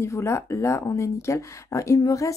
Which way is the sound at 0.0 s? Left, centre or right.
Left.